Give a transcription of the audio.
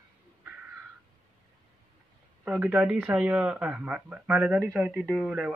Pagi tadi saya, malam tadi saya tidur lewat.